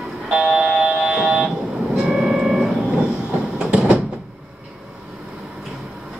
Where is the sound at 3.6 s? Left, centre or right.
Right.